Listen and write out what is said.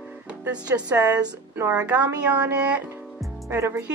This just says Noragami on it right over here.